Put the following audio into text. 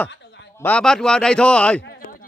Ba bát qua đây thua rồi.